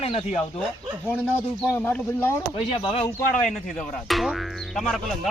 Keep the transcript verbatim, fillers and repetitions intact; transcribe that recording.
નથી આવતું. તો ફોન ના તો ઉપર માટલું ભરીને લાવવાનો. પૈસા હવે ઉપાડવાય નથી દવરાતું. તમારે પેલા.